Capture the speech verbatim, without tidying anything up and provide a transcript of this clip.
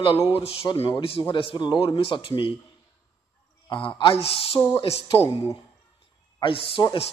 The Lord showed me, or this is what the Spirit of the Lord ministered to me. Uh, I saw a storm. I saw a